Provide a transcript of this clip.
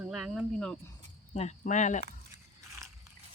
ข้างล่างน้ำพี่น้อง นะมาแล้ว